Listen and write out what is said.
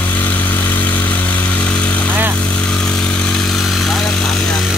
Ha. Đó, rất mạnh nha.